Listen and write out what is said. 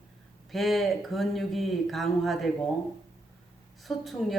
배 근육이 강화되고 수축력.